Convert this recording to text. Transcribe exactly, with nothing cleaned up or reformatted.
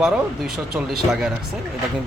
বারো দুইশো চল্লিশ লাগায় রাখছে। এটা কিন্তু।